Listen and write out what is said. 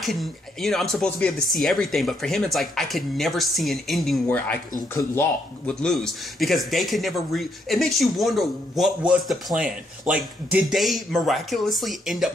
Can, you know, I'm supposed to be able to see everything, but for him, it's like I could never see an ending where I would lose because they could never it makes you wonder what was the plan. Like, did they miraculously end up